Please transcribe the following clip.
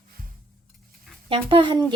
양파 1개.